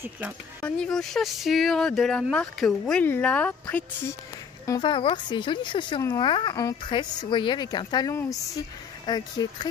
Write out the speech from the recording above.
Au niveau chaussures de la marque Wella Pretty, on va avoir ces jolies chaussures noires en tresse, vous voyez, avec un talon aussi qui est très